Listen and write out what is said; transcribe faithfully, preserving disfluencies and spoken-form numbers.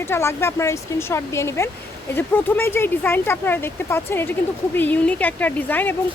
এটা লাগবে আপনারা স্ক্রিনশট দিয়ে নেবেন। এই যে প্রথমেই যে ডিজাইনটা আপনারা দেখতে পাচ্ছেন, এটা কিন্তু খুবই ইউনিক একটা ডিজাইন এবং।